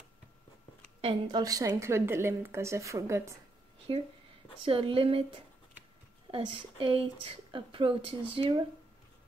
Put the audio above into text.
And also include the limit because I forgot here. So limit as h approaches 0.